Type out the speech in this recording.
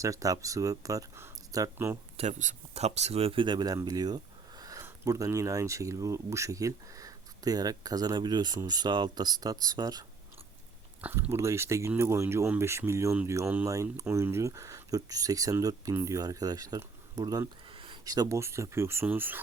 TapSwap var. Start Now TapSwap'ı de bilen biliyor. Buradan yine aynı şekilde bu şekil tıklayarak kazanabiliyorsunuz. Sağ altta stats var. Burada işte günlük oyuncu 15 milyon diyor. Online oyuncu 484 bin diyor arkadaşlar. Buradan işte boost yapıyorsunuz.